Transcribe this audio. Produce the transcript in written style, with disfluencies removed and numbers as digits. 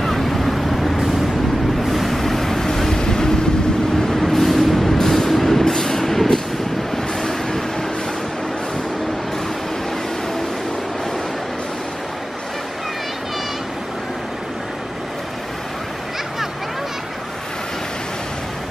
(no speech)